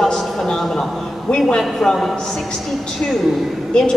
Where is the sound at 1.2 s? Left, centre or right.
Centre.